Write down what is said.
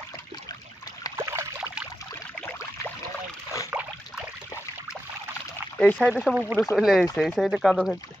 এই সাইডে সব উপরে চলে এসেছে, এই সাইডে কাদো খাচ্ছে।